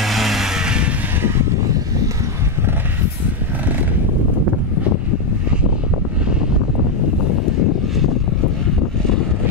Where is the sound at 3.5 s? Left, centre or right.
Right.